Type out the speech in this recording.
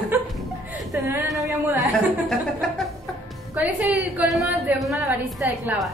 Tener una novia muda. ¿Cuál es el colmo de un malabarista de clavas?